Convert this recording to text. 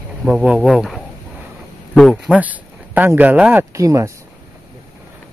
Wow. Loh, Mas, tangga lagi, Mas.